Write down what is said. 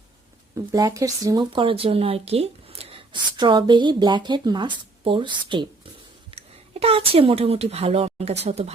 Black heads remove করার জন্য আর কি, strawberry blackhead mask pore strip. এটা আছে মোটামুটি ভালো, আমার কাছে অত।